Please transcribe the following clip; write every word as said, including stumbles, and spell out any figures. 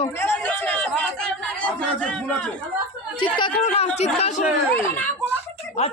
চিৎকার করো না, চিৎকার করো না।